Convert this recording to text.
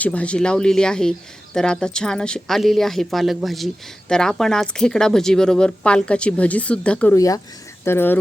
भाजी लावलेली आहे. तर आता छान अशी आलेली आहे पालक भाजी. तर आपण आज खेकडा भजीबरोबर पालकाची भजीसुद्धा करूया. तर.